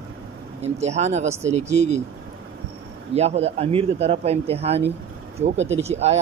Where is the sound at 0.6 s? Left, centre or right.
Right.